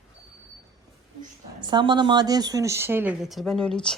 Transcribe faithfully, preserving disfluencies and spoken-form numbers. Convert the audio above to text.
Üç tane. Sen bana maden suyunu şişeyle getir. Ben öyle iç.